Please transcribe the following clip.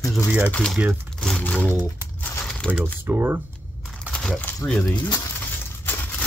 Here's a VIP gift with a little Lego store. I got three of these.